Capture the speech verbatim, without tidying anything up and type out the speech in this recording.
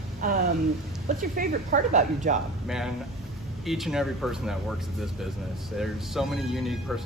Um, what's your favorite part about your job? Man, each and every person that works at this business, there's so many unique personalities.